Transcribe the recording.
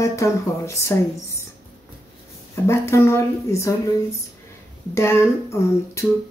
Buttonhole size. A buttonhole is always done on two